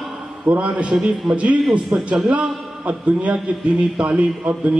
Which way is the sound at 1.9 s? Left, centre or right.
Right.